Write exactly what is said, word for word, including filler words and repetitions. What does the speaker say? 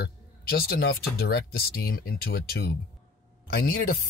just enough to direct the steam into a tube. I needed a